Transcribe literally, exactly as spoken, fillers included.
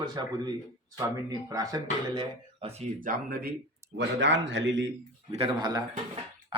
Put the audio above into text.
वर्षापूर्वी स्वामींनी प्राशन केलेले आहे. अशी जामनदी वरदान झालेली विदर्भाला.